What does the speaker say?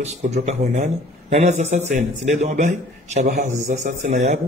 siku djoka honana. Nana zasa tsena, tsi nde dua bahi, sha pvaha zasa tsena yapvo.